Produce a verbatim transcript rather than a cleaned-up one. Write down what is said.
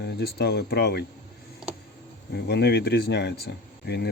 Дістали правий. Вони відрізняються. Він не